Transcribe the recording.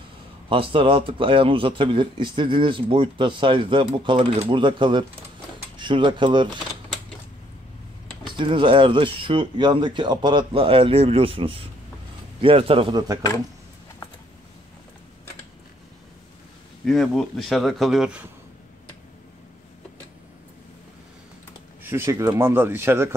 Hasta rahatlıkla ayağını uzatabilir. İstediğiniz boyutta, size'da bu kalabilir. Burada kalır. Şurada kalır. İstediğiniz ayarda şu yandaki aparatla ayarlayabiliyorsunuz. Diğer tarafı da takalım. Yine bu dışarıda kalıyor. Şu şekilde mandal içeride kalıyor.